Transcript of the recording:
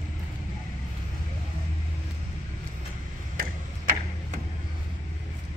(no speech)